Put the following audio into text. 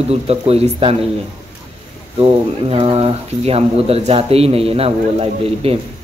दूर तक कोई रिश्ता नहीं है। तो क्योंकि हम उधर जाते ही नहीं है ना वो लाइब्रेरी पे।